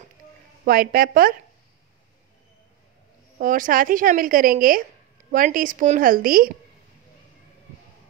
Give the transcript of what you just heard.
White paper और साथ ही शामिल करेंगे 1 टीस्पून हल्दी।